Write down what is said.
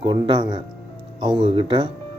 கொண்டாங்க. அவங்கக்கிட்ட.